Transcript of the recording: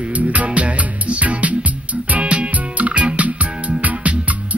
Through the night.